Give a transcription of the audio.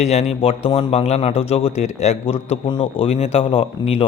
জানি বর্তমান বাংলা নাটক জগতের এক গুরুত্বপূর্ণ অভিনেতা হল নীলয়।